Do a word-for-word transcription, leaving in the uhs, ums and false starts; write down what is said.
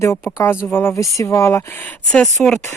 Показувала, висівала. Це сорт.